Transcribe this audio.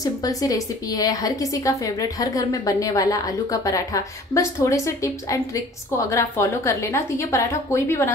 Simple सी recipe है, हर किसी का फेवरेट, हर घर में बनने वाला आलू का पराठा। बस थोड़े से tips and tricks को अगर आप फॉलो कर लेना तो ये पराठा कोई भी बना।